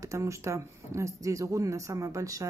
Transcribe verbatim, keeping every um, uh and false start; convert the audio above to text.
Потому что здесь Рунна самая большая.